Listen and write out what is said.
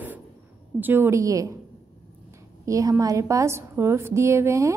जोड़िए। ये हमारे पास हुरूफ दिए हुए हैं।